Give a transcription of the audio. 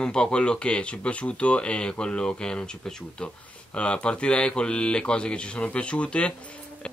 Un po' quello che ci è piaciuto e quello che non ci è piaciuto. Allora, partirei con le cose che ci sono piaciute.